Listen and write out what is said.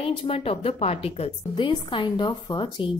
Arrangement of the particles. This kind of change.